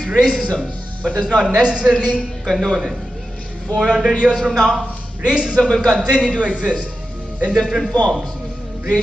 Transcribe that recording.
Racism, but does not necessarily condone it. 400 years from now, racism will continue to exist in different forms.